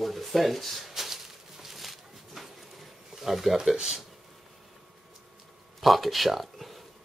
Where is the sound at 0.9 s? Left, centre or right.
Centre.